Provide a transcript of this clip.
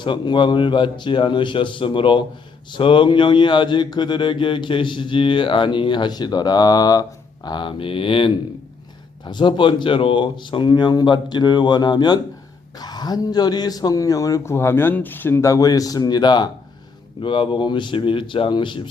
영광을 받지 않으셨으므로 성령이 아직 그들에게 계시지 아니하시더라. 아멘. 다섯 번째로 성령 받기를 원하면 간절히 성령을 구하면 주신다고 했습니다. 누가복음 11장.